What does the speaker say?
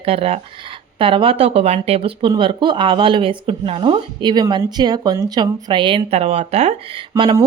జీలకర్ర, తర్వాత ఒక 1 టేబుల్ స్పూన్ వరకు ఆవాలు వేసుకుంటున్నాను. ఇవి మంచిగా కొంచెం ఫ్రై అయిన తర్వాత మనము